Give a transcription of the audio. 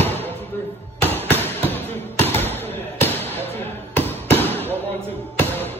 1, 2, 3. 2, 1, 2, 1, 1, 2.